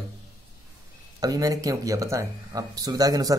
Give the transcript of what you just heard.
अभी मैंने क्यों किया पता है, आप सुविधा के अनुसार।